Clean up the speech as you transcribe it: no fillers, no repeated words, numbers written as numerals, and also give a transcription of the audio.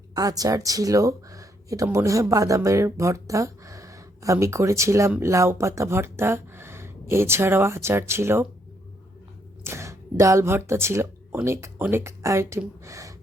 আচার ছিল, এটা মনে হয় বাদামের ভর্তা। আমি করেছিলাম লাউ পাতা ভর্তা, এছাড়াও আচার ছিল, ডাল ভর্তা ছিল, অনেক অনেক আইটেম।